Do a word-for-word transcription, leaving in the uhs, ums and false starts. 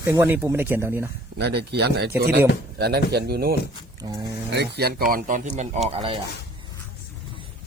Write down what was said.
เป็นงวดนี้ปูไม่ได้เขียนตรงนี้เนาะ ไม่ได้เขียนไอ้ เขียนที่เดิม อันนั้นเขียนอยู่นู่น อ๋อ อันนี้เขียนก่อนตอนที่มันออกอะไรอ่ะ